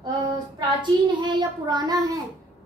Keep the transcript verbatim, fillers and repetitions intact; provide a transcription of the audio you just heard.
प्राचीन है या पुराना है।